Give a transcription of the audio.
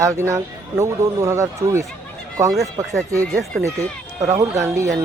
आज दिनांक 9/2/2024 काँग्रेस पक्षाचे ज्येष्ठ नेते राहुल गांधी यांनी.